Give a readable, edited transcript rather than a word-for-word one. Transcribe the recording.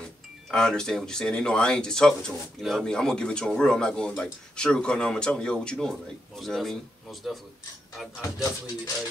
I understand what you're saying. They know I ain't just talking to them. You know what I mean? I'm gonna give it to them real. I'm not going to like sugarcoat them and tell them, yo, what you doing? Like, you know what I mean? Most definitely. I definitely,